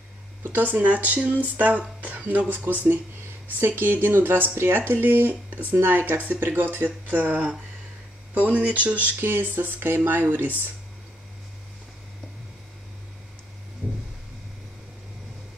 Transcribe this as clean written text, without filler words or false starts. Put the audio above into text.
По този начин стават много вкусни. Всеки един от вас, приятели, знае как се приготвят пълнени чушки с кайма и ориз.